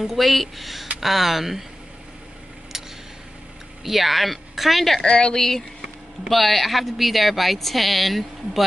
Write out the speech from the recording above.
Wait. Yeah, I'm kind of early, but I have to be there by 10. But